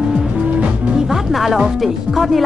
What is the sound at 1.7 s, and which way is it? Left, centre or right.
Speech, centre.